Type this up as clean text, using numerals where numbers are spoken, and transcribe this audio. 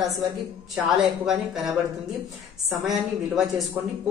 రాశి వారికి చాలా ఎక్కువగానే కనబడుతుంది. సమయాన్ని విలువ చేసుకోండి.